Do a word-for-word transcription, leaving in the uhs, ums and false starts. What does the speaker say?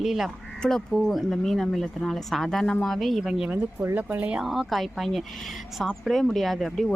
வெளியில் அவ்வளோ பூ இந்த மீன் அமிலத்தினால. சாதாரணமாகவே இவங்க வந்து கொள்ளை கொள்ளையாக காய்ப்பாங்க, சாப்பிடவே முடியாது. அப்படி.